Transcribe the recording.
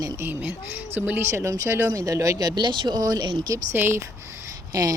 And amen. So muli, shalom, shalom. And the Lord God bless you all and keep safe. And